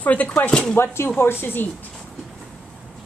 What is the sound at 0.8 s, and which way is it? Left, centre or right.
Speech, left.